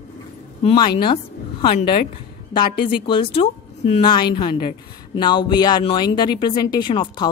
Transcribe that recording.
minus 100, that is equals to 900. Now we are knowing the representation of